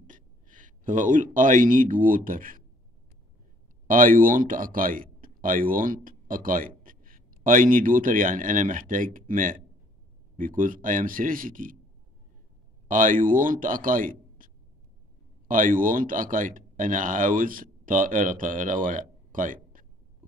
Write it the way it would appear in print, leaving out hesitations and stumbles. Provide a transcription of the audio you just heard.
فبقول I need water. I want a kite. I want a kite. I need water يعني أنا محتاج ماء because I am thirsty. I want a kite. I want a kite. أنا عاوز طائرة، طائرة ورق، kite.